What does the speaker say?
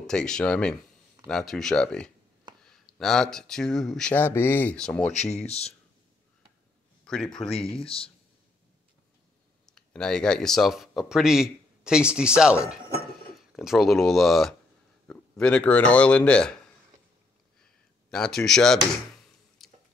Taste, you know what I mean? Not too shabby. Not too shabby. Some more cheese. Pretty please. And now you got yourself a pretty tasty salad. You can throw a little vinegar and oil in there. Not too shabby.